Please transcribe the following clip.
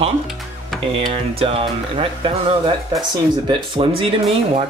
Pump. And I don't know, that seems a bit flimsy to me.